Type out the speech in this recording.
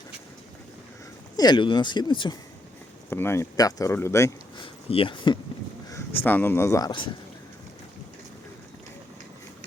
Є люди на Східницю, принаймні п'ятеро людей є станом на зараз.